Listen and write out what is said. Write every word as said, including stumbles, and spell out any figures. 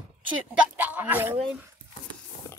Two. Da, da.